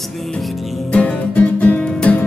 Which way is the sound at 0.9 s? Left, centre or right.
Left.